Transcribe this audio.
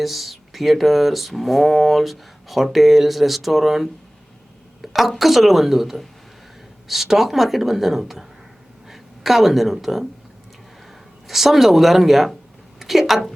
Theatres, malls, hotels, restaurant, अख्खं सगळं बंद होतं. स्टॉक मार्केट बंद नव्हतं. का बंद नव्हतं? समजा उदाहरण घ्या की.